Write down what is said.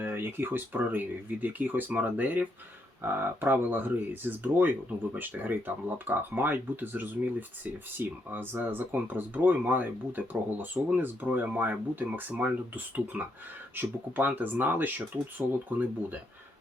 Якихось проривів, від якихось мародерів. Правила гри зі зброєю, ну, вибачте, гри там в лапках, мають бути зрозумілі всім. Закон про зброю має бути проголосований, зброя має бути максимально доступна, щоб окупанти знали, що тут солодко не буде.